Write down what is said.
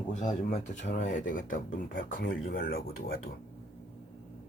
고사 아줌마한테 전화해야 되겠다. 문 발칵 열지 말라고도 와도.